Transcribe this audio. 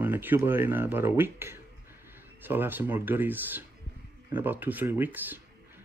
Going to Cuba in about a week, so I'll have some more goodies in about 2-3 weeks.